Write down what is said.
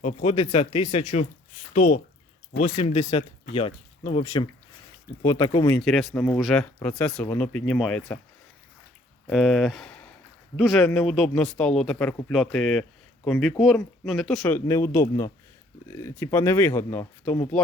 Обходиться 1185. Ну, в общем, по такому інтересному вже процесу воно піднімається. Дуже неудобно стало тепер купляти комбікорм. Ну, не то, що неудобно, типа невыгодно. В тому плані.